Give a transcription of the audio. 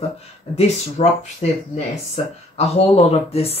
Disruptiveness, a whole lot of this.